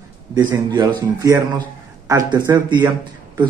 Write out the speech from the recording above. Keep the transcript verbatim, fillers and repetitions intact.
Descendió a los infiernos, al tercer día